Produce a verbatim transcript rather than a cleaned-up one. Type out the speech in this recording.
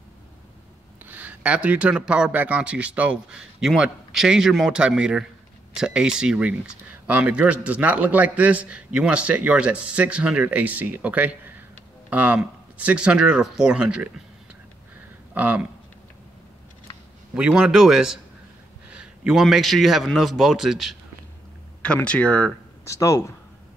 After you turn the power back onto your stove, you wanna change your multimeter to A C readings. Um, if yours does not look like this, you wanna set yours at six hundred A C, okay? Um, six hundred or four hundred. Um, what you wanna do is you wanna make sure you have enough voltage coming to your stove.